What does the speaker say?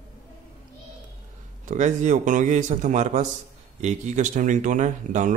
तो गाइस ये ओपन हो गया। इस वक्त हमारे पास एक ही कस्टम रिंगटोन है। डाउनलोड।